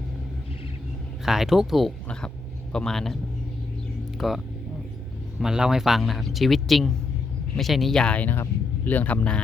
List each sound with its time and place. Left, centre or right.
1.2 s speech: centre
2.7 s speech: centre
4.2 s speech: centre
5.4 s speech: centre
8.1 s speech: left